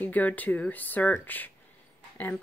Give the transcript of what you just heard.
You go to search and